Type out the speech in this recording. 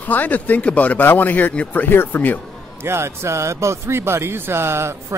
Kind of think about it, but I want to hear it from you. Yeah, it's about three buddies,